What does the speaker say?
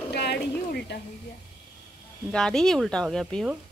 गाड़ी ही उल्टा हो गया। गाड़ी ही उल्टा हो गया पीहू।